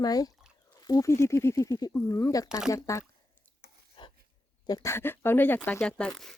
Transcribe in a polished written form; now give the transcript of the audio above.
ไหม อู้พี่พี่พี่พี่พี่พี่อยากตักอยากตัก อยากตักฟังได้อยากตักอยากตัก